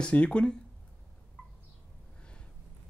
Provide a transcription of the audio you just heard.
Esse ícone.